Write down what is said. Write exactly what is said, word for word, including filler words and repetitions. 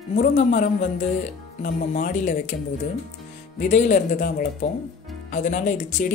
முருங்கை மரம் வந்து நம்ம மாடியில் வைக்கும்போது விதையிலேருந்து தான் வளர்ப்போம். அதனால் இது செடி.